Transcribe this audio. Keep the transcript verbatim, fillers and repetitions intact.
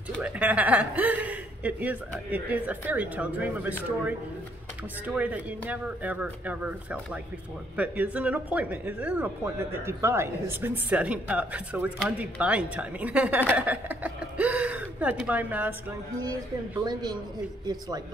Do it. It is a, it is a fairy tale dream of a story, a story that you never, ever, ever felt like before. But isn't an appointment? It is an appointment that divine has been setting up. So it's on divine timing. That divine masculine, he's been blending, his, it's like